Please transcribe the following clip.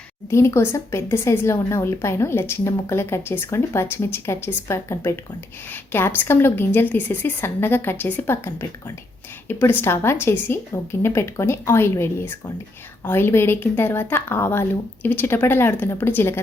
దీనికోసం పెద్ద సైజులో ఉన్న ఉల్లిపాయను ఇలా చిన్న ముక్కలుగా కట్ చేసుకోండి. పచ్చిమిర్చి కట్ చేసి పక్కన పెట్టుకోండి. క్యాప్సికంలో గింజలు తీసేసి సన్నగా కట్ చేసి పక్కన పెట్టుకోండి. ఇప్పుడు స్టవ్ ఆన్ చేసి ఒక గిన్నె పెట్టుకొని ఆయిల్ వేడి చేసుకోండి. ఆయిల్ వేడెక్కిన తర్వాత ఆవాలు, ఇవి చిటపటలాడుతున్నప్పుడు జీలకర్ర.